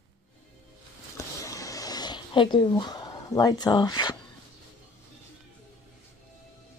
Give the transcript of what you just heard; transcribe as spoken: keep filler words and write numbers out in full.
Hey Google, lights off.